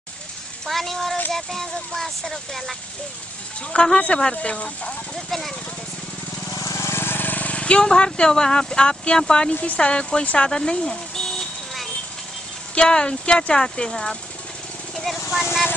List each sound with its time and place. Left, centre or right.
0.7 s speech: centre
3.7 s speech: centre
5.1 s speech: centre
6.7 s vehicle: left
7.0 s vehicle: left
7.8 s speech: centre
10.2 s a sound: centre
12.7 s speech: centre